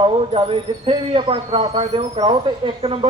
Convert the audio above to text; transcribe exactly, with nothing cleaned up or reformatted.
جاوے، جتھے وی آپاں کرا سکدے ہو کراؤ۔ تے اک نمبر۔